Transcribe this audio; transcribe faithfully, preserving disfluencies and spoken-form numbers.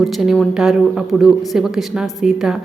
కూర్చొని ఉంటారు. అప్పుడు శివకృష్ణ, సీత.